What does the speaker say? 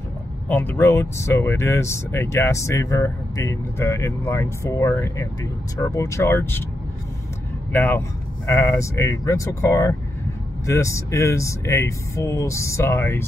On the road, so it is a gas saver, being the inline four and being turbocharged. Now, as a rental car, this is a full-size.